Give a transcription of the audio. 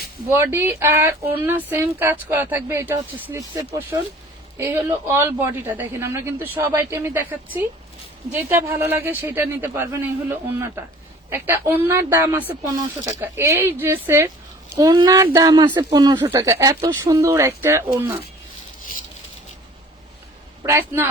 Body আর ওড়না same কাজ করা থাকবে। এটা হচ্ছে স্লিভসের পোর্শন, এই হলো অল বডিটা। দেখেন আমরা কিন্তু সব আইটেমই দেখাচ্ছি, যেটা ভালো লাগে সেটা নিতে পারবেন। এই হলো ওড়নাটা, একটা ওড়নার দাম আছে 1500 টাকা। এই ড্রেসের ওড়নার দাম আছে 1500 টাকা। এত সুন্দর একটা ওড়না, প্রাইস না।